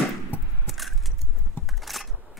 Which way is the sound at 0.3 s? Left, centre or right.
Left.